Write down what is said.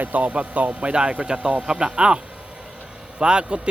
ตอบครับตอบไม่ได้ก็จะตอบครับนะอ้าว ฝากกดติด